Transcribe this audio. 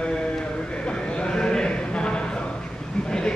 Rene.